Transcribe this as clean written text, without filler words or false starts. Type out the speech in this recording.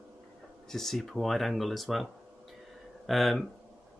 This is super wide angle as well.